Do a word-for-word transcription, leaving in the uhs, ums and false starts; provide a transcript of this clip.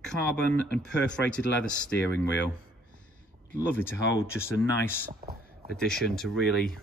Carbon and perforated leather steering wheel. Lovely to hold, just a nice addition to really